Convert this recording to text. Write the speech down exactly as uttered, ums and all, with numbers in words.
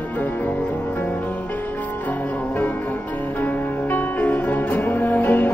て孤独に蓋をかける。大人に。